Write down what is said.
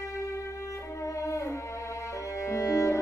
(no speech)